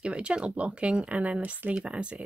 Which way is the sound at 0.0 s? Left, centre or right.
Centre.